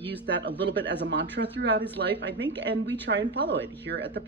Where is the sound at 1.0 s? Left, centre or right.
Right.